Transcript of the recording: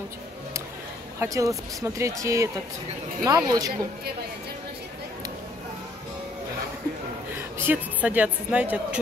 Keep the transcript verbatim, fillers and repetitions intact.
Хотела посмотреть ей этот наволочку. Все тут садятся, знаете,